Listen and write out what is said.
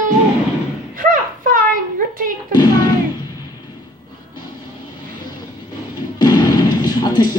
Ha, fine, you take the prize. I take the